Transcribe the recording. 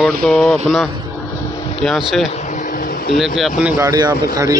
और तो अपना यहाँ से लेके अपनी गाड़ी यहाँ पे खड़ी।